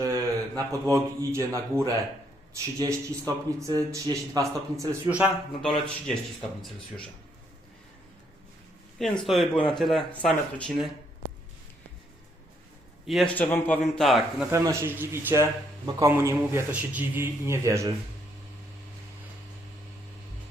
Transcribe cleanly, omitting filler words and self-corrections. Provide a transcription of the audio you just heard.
Na podłogi idzie na górę 30 stopni, 32 stopni Celsjusza, na dole 30 stopni Celsjusza. Więc to by było na tyle, same trociny. I jeszcze Wam powiem tak, na pewno się zdziwicie, bo komu nie mówię, to się dziwi i nie wierzy.